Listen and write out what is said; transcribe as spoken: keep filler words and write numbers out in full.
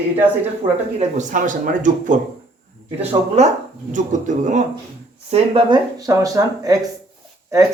এটা আছে, এটার পুরাটা কি লাগবে? সামেশন, মানে যোগফল। এটা সবগুলা যোগ করতে হবে, কেমন? সেম ভাবে summation x x.